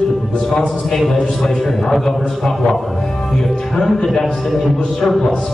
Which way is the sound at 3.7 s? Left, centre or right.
Centre.